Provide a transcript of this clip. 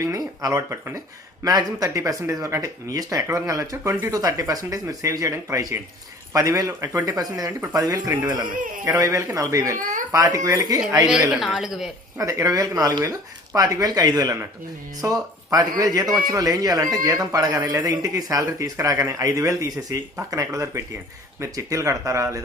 అలవాటు పెట్టుకోండి. మాక్సిమం 30% వరకు, అంటే మీ ఇష్టం ఎక్కడి వరకు వెళ్ళచ్చు, 20 to 30% మీరు సేవ్ చేయడానికి ట్రై చేయండి. 10,000 20% అంటే ఇప్పుడు 10,000కి 2,000 అన్నట్టు, 20,000కి 40,000, 25,000కి 5,000 అన్నట్టు. 4,000. అదే 20,000కి 4,000, 25,000కి 5,000 అన్నట్టు. సో 25,000 జీతం వచ్చిన వాళ్ళు ఏం చేయాలంటే జీతం పడగానే లేదా ఇంటికి శాలరీ తీసుకురాగానే 5,000 తీసేసి పక్కన ఎక్కడో దగ్గర పెట్టేయండి. మీరు చిట్టీలు కడతారా లేదా?